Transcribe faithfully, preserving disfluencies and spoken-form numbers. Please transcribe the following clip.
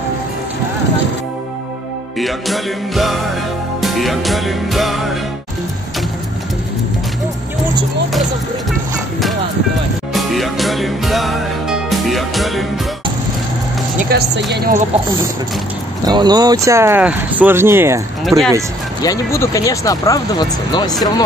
Я календарь, я календарь. Ну, не лучшим образом прыгну. Ну ладно, давай. Я календарь, я календарь. Мне кажется, я немного похуже прыгну. Ну, ну, у тебя сложнее У меня, прыгать. Я не буду, конечно, оправдываться, но все равно.